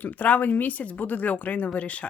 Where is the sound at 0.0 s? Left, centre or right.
Left.